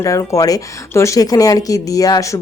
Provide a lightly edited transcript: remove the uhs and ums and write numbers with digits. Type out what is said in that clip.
করে, তো সেখানে আর কি দিয়ে আসবো।